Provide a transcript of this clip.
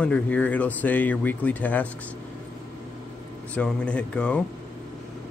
Here, it'll say your weekly tasks. So I'm going to hit go.